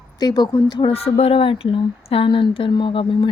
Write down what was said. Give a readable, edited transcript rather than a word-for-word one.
ते बघून थोडंसं बरं वाटलं. त्यानंतर मग आम्ही.